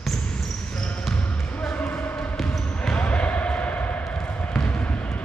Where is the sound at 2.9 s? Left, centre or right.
Left.